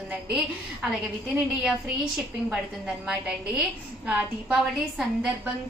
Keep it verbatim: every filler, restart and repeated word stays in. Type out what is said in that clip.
ఉందండి. అలాగే with in India free shipping పడుతుంది అనమాట అండి. దీపావళి సందర్భంగా.